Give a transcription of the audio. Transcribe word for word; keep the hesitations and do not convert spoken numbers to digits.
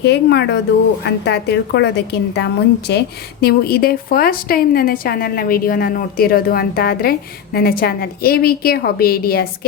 ಹೇಗೆ ಮಾಡೋದು ಅಂತ ತಿಳ್ಕೊಳ್ಳೋದಕ್ಕಿಂತ ಮುಂಚೆ ನೀವು ಇದೇ ಫಸ್ಟ್ ಟೈಮ್ ನನ್ನ ಚಾನಲ್ನ ವಿಡಿಯೋನ ನೋಡ್ತಿರೋದು ಅಂತ ಆದರೆ ನನ್ನ channel A V K hobby ಐಡಿಯಾಸ್ಗೆ.